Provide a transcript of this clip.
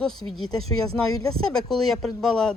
Досвіді, те, що я знаю для себе, коли я придбала.